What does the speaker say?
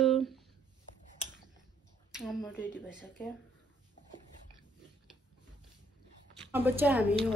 म रेडी भइसकेँ। अब चाहिँ हामी।